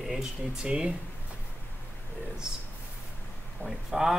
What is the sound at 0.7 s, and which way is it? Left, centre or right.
Speech, centre.